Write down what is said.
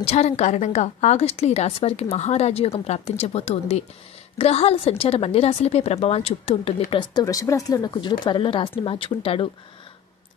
సంచారం కారణంగా ఆగస్టులో ఈ రాశి వారికి మహారాజయోగం ప్రాప్తించబోతోంది. గ్రహాల సంచారం అన్ని రాశులపై ప్రభావాన్ని చూపుతూ ఉంటుంది. ప్రస్తుతం వృషభ రాశిలో ఉన్న కుజుడు త్వరలో రాశిని మార్చుకుంటాడు.